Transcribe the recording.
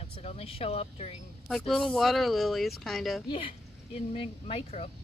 That only show up during like little water lilies, kind of. Yeah, in micro.